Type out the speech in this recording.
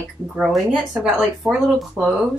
Growing it. So I've got like 4 little cloves.